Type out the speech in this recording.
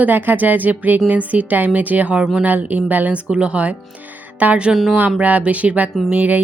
দেখা যায় যে প্রেগনেন্সি টাইমে যে হরমোনাল ইমব্যালেন্সগুলো হয়, তার জন্য আমরা বেশিরভাগ মেয়েরাই।